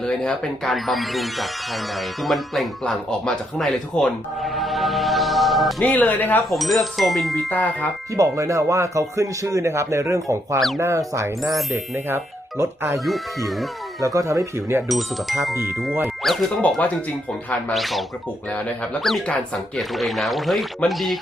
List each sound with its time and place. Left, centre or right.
0.0 s speech: centre
5.8 s speech: centre
6.5 s speech: centre
7.5 s speech: centre
8.1 s speech: right
13.1 s speech: centre
14.0 s speech: right
14.8 s speech: centre
16.2 s music: centre
16.6 s speech: centre
17.7 s speech: centre
19.9 s speech: centre